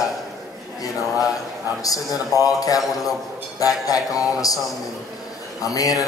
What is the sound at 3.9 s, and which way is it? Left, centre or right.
Speech, left.